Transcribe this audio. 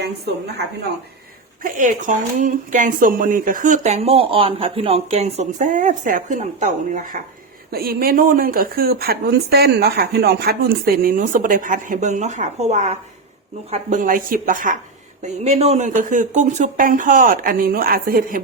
งส้มนะคะ พี่น้อง พระเอกของแกงส้มมื้อนี้ก็คือแตงโมอ่อนค่ะ พี่น้องแกงส้มแซ่บแซ่บคือน้ำเต้านี่แหละค่ะ และอีกเมนูหนึ่งก็คือผัดวุ้นเส้นเนาะค่ะพี่น้องผัดวุ้นเส้นนี่หนูสิบ่ได้ผัดให้เบิ่งเนาะค่ะเพราะว่า หนูผัดเบิ่งหลายคลิปแล้วค่ะและอีกเมนูหนึ่งก็คือกุ้งชุบแป้งทอด อันนี้หนูอาจจะเฮ็ดให้